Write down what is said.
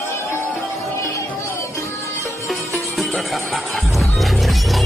(no speech)